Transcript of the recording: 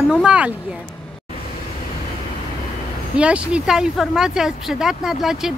Anomalie. Jeśli ta informacja jest przydatna dla Ciebie,